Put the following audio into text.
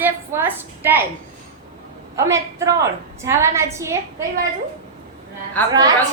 First time અમે ત્રણ જવાના છીએ. કઈ બાજુ? આપણું.